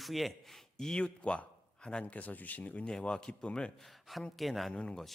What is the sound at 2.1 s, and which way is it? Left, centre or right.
Speech, left.